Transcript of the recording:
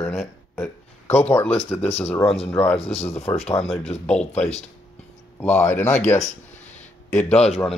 In it. Copart listed this as it runs and drives. This is the first time they've just bold-faced lied, and I guess it does run.